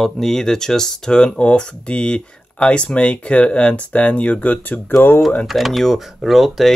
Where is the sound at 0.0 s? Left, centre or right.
Centre; by 4.7 s left.